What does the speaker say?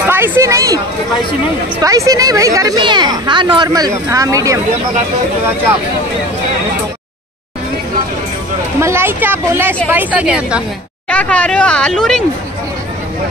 Spicy नहीं, spicy नहीं भाई, गर्मी है। हाँ नॉर्मल, हाँ मीडियम। मलाई चाप बोला है, स्पाइसी नहीं होता। क्या खा रहे हो? आलू रिंग।